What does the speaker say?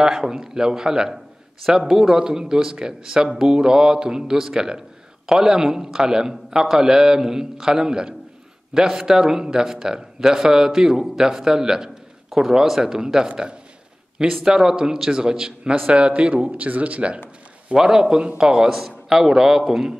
Lavhun lavhalar. Sabburatun doska, sabburatun doskalar. Qalamun qalam, aqlamun qalamlar. Daftarun daftar, dafatiru daftarlar. Kurrosatun daftar. Mistaratun chizg'ich, masatiru chizg'ichlar. Varaqun qog'oz, avraqun.